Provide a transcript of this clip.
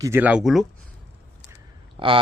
যে লাউগুলো।